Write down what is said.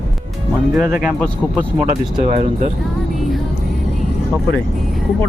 मंदिराचा कॅम्पस खूपच मोठा दिसतोय बाहेरून तर. बापरे, खूप मोठा.